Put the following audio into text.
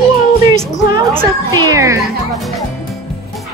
Whoa, there's clouds up there.